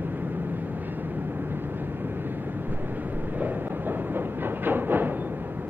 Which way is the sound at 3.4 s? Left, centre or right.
Right.